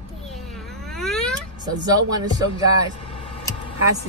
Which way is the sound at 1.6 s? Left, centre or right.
Centre.